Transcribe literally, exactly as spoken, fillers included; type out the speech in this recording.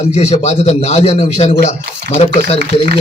పనిచేసే బాధ్యత నాది అన్న విషయాన్ని కూడా మరొక్కసారి తెలియజే.